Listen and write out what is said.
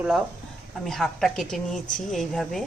পোলাও আমি হাফটা কেটে নিয়েছি এইভাবে।